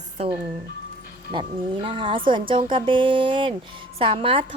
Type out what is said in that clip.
ทรง แบบนี้นะคะ ส่วนโจงกระเบนสามารถ